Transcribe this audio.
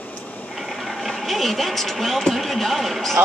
Hey, that's $1,200.